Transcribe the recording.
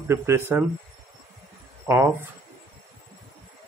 Preparation of.